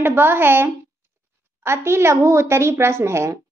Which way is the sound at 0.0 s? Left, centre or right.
Right.